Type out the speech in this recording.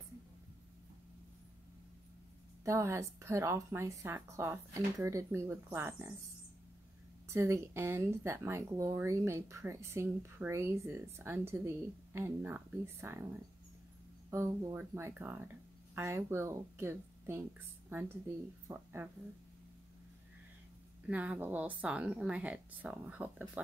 Thou hast put off my sackcloth and girded me with gladness, to the end that my glory may sing praises unto thee and not be silent. O Lord my God, I will give thanks unto thee forever. Now I have a little song in my head, so I hope it blesses.